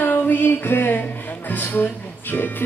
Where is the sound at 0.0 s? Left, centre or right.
Left.